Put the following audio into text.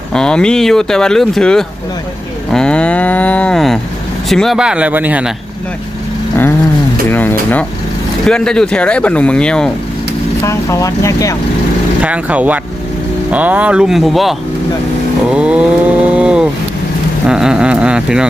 อ๋อมีอยู่แต่ว่าลืมถือ เลย อ๋อสิเมื่อบ้านอะไรบัดนี้หั่นน่ะ เลย พี่น้องเอ้ยเนาะเพื่อนจะอยู่แถวไดบ้านหนุ่มเมืองเงี้ยว ทางเขาวัดยาแก้ว ทางเข้าวัด อ๋อลุ่มผู้บ่ เลย โอ้พี่น้อง